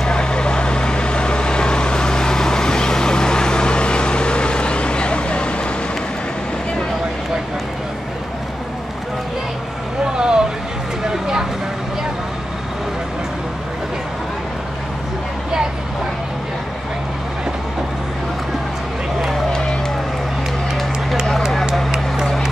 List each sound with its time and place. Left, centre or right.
0.0 s vehicle: centre
10.1 s a sound: centre
11.1 s vehicle: centre